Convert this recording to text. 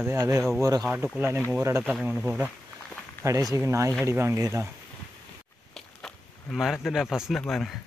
அது ஒவ்வொரு காட்டுக்குள்ளாலையும் ஒவ்வொரு இடத்தாலையும் கொண்டு போகிற கடைசிக்கு நாய் அடி வாங்கிடலாம். மரத்தில் ஃபஸ்ட்டு பாருங்க.